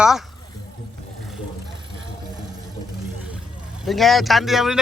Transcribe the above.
เป็นไงอาจารย์เดียวันนี้?